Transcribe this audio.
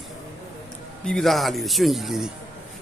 ပြီးပြီးသားဟာလေးရွှွန့်ကြီးလေးတွေ။